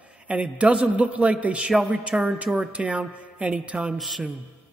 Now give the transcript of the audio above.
And it doesn't look like they shall return to our town anytime soon.